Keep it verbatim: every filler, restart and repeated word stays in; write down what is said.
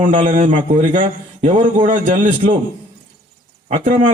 ఉండాలనేది మా కోరిక. ఎవరు కూడా జర్నలిస్టులు అక్రమాలు.